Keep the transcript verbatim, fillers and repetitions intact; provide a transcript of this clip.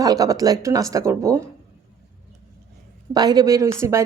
হালকা পাতলা একটু নাস্তা করব। বাইরে বের হয়েছি, বাইরে।